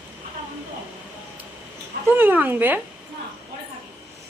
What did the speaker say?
তুমি ভাঙবে।